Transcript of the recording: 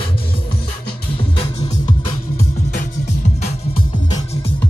(no speech)